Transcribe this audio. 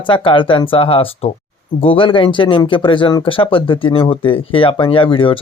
काळ त्यांचा हा असतो. गोगलगायींचे नेमके प्रजनन कशा पद्धतीने होते हे आपण या व्हिडिओच्या.